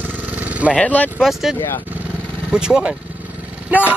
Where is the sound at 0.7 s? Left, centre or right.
Left.